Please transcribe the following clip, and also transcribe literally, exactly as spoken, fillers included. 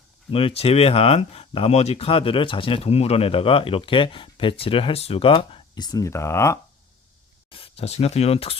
제외한 나머지 카드를 자신의 동물원에다가 이렇게 배치를 할 수가 있습니다. 자, 지금 같은 이런 특수